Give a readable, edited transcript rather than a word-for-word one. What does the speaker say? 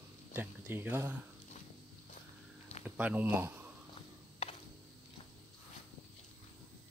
Dan ketiga, depan rumah.